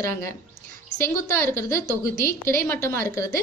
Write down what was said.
செங்குத்தா இருக்கிறது தொகுதி, கிடைமட்டமா இருக்கிறது.